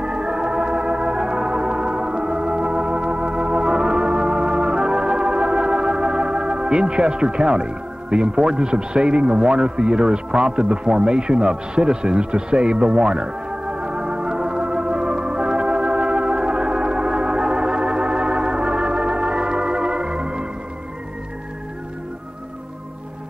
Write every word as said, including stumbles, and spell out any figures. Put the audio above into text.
In Chester County, the importance of saving the Warner Theater has prompted the formation of Citizens to Save the Warner.